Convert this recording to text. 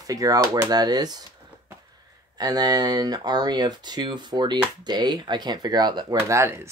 Figure out where that is. And then Army of 2 40th Day. I can't figure out where that is.